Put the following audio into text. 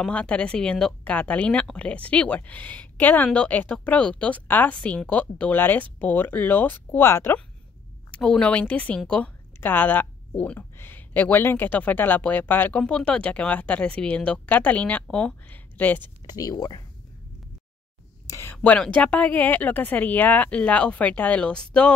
Vamos a estar recibiendo Catalina o Red Reward, quedando estos productos a $5 por los 4 o $1.25 cada uno. Recuerden que esta oferta la puedes pagar con puntos, ya que vas a estar recibiendo Catalina o Red Reward. Bueno, ya pagué lo que sería la oferta de los dos.